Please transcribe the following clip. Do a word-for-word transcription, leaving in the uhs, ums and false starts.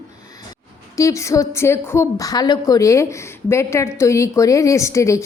Tips হচ্ছে খুব ভালো করে ব্যাটার তৈরি করে রেস্টে রেখে।